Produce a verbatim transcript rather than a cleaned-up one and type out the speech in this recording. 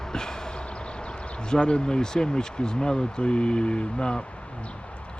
Жареної семечки, змелитої на.